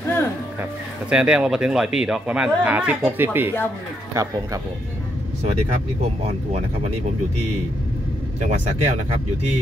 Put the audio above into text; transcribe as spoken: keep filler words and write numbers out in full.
ครับแสดงว่ามาถึงร้อยปีดอกประมาณห้าสิบหกสิบปี ครับผมครับผม สวัสดีครับนิคมออนทัวร์นะครับ วันนี้ผมอยู่ที่ จังหวัดสระแก้วนะครับ อยู่ที่